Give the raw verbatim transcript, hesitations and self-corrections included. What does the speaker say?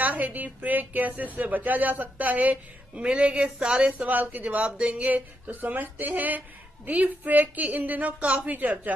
है deep fake, कैसे इससे बचा जा सकता है, मिलेंगे सारे सवाल के जवाब देंगे। तो समझते हैं, डीप फेक की इन दिनों काफी चर्चा।